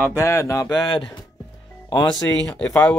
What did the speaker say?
Not bad, not bad. Honestly, if I